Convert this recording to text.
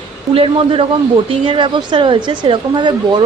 পুলের মধ্যে এরকম বোটিংয়ের ব্যবস্থা রয়েছে, সেরকমভাবে বড়।